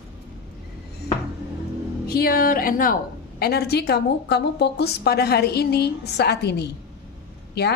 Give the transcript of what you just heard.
Here and now. Energi kamu, kamu fokus pada hari ini, saat ini. Ya.